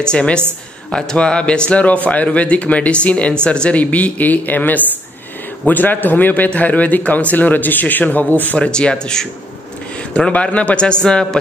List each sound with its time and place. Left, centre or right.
0.0 s a man's voice: centre
8.5 s a man's voice: centre